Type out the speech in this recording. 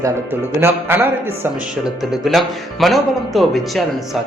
తొలగున, అనారోగ్య సమస్యలు తొలగున, మనోబలంతో విజయాలను.